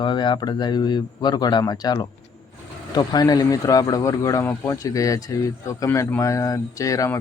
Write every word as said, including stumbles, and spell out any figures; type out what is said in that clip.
હવે આપણે જઈએ વરઘોડામાં, ચાલો. તો ફાઇનલી મિત્રો, આપણે વરઘોડામાં પહોંચી ગયા છીએ. તો કમેન્ટમાં ચહેરામાં.